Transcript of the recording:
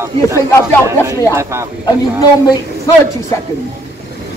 You think I've dealt definitely have. And you've known me 30 seconds.